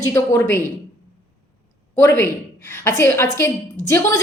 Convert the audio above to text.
তো করবেই করবেই। আজকে যে কোনো।